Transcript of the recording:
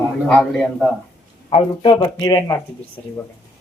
ಆಗಲಿ ಅಂತ. ಅವ್ರ ಹುಟ್ಟುಹಬ್ಬಕ್ಕೆ ನೀವೇನ್ ಮಾಡ್ತಿದ್ದೀರಿ ಸರ್ ಇವಾಗ?